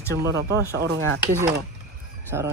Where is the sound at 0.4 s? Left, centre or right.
Right.